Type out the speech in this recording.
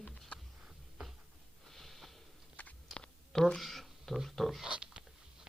Тож.